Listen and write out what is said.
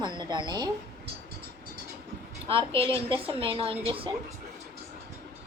വന്നിട്ടാണേ. ആർക്കേലും injection വേണോ? Injection.